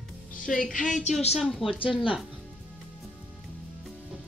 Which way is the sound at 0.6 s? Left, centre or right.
Left.